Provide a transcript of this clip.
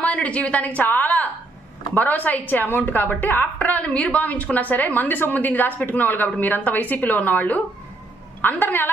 సామాన్యుడి జీవితానికి చాలా భరోసా ఇచ్చే అమౌంట్ కాబట్టి ఆఫ్టర్ ఆల్ మీరు భావించుకున్నా సరే మంది సొమ్ము దీన్ని దాచిపెట్టుకున్న వాళ్ళు కాబట్టి మీరంతా వైసీపీలో ఉన్న వాళ్ళు అందరిని.